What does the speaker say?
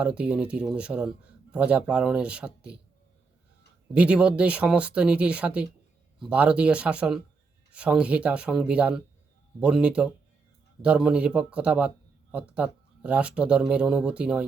ভারতীয় নীতির অনুসরণ প্রজা পালনের স্বার্থে। বিধিবদ্ধ এই সমস্ত নীতির সাথে ভারতীয় শাসন সংহিতা সংবিধান বর্ণিত ধর্মনিরপেক্ষতাবাদ অর্থাৎ রাষ্ট্রধর্মের অনুভূতি নয়।